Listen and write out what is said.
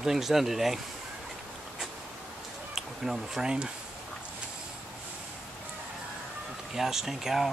Things done today. Working on the frame. Put the gas tank out.